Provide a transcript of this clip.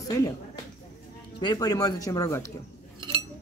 Теперь понимаю, зачем рогатки.